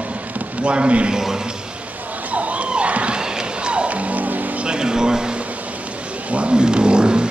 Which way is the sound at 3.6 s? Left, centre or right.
Right.